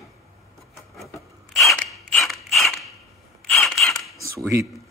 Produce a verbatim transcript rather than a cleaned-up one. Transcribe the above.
Sweet.